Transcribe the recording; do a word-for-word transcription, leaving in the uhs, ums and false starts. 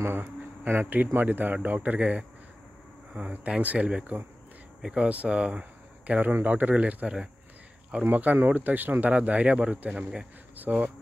ನನ್ನ ಟ್ರೀಟ್ ಮಾಡಿದ ಡಾಕ್ಟರ್ಗೆ thanks ಹೇಳಬೇಕು. Because ಕೆಲವರು ಡಾಕ್ಟರ್ಗಳಿರ್ತಾರೆ, ಅವ್ರ ಮುಖ ನೋಡಿದ ತಕ್ಷಣ ಒಂಥರ ಧೈರ್ಯ ಬರುತ್ತೆ ನಮಗೆ. ಸೊ.